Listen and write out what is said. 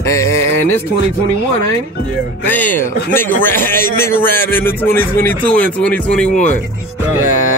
And it's 2021, ain't it? Yeah. Damn. Nigga riding in the 2022 and 2021. Yeah.